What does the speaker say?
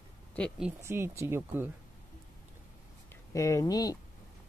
で、1一玉。2。